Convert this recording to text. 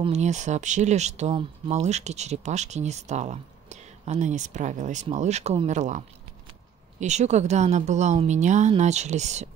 Мне сообщили, что малышки-черепашки не стало. Она не справилась, малышка умерла. Еще когда она была у меня, начались